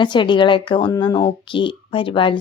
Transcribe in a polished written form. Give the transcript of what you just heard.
ചെടികളെയൊക്കെ ഒന്ന് നോക്കി പരിപാലിച്ച്.